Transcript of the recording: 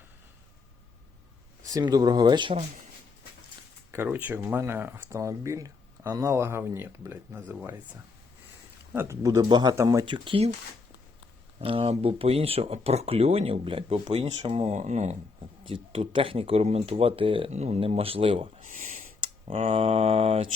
Всім доброго вечора. Короче, в мене автомобіль аналогов нет, блядь, називається. А тут буде багато матюків, бо по-іншому, прокльонів, блядь, бо по-іншому, ну, ту техніку ремонтувати, ну, неможливо.